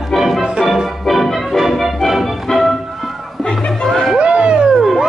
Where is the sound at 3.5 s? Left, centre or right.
Centre.